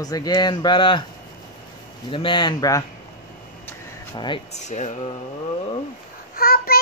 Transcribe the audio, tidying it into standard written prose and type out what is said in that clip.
Again, brother. You the man, bruh. Alright, so.